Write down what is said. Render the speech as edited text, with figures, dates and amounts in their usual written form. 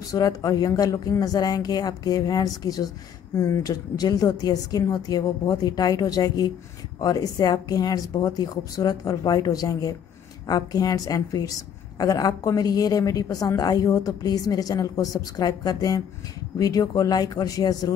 खूबसूरत और younger looking नज़र आएंगे। आपके हैंड्स की जो जिल्द होती है, स्किन होती है, वो बहुत ही टाइट हो जाएगी और इससे आपके हैंड्स बहुत ही खूबसूरत और वाइट हो जाएंगे, आपके hands and feats. अगर आपको मेरी ये रेमेडी पसंद आई हो तो प्लीज़ मेरे चैनल को सब्सक्राइब कर दें, वीडियो को लाइक और शेयर ज़रूर।